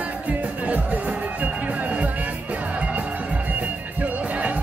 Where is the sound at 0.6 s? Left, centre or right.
Right.